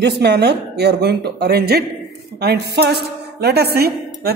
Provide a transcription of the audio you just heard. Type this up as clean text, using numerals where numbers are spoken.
This manner we are going to arrange it. And first let us see.